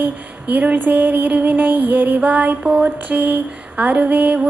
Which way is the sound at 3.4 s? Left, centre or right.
Right.